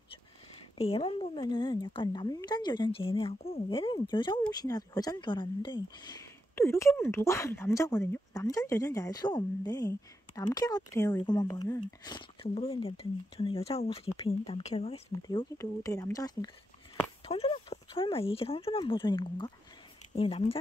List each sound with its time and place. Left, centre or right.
0.7 s a woman's voice: centre